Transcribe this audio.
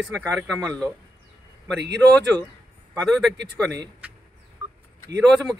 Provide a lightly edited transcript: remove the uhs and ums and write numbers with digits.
చేసిన కార్యక్రమంలో మరి ఈరోజు పదవి దక్కించుకొని ఈరోజు.